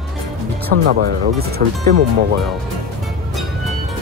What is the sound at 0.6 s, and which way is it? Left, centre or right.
Speech, right.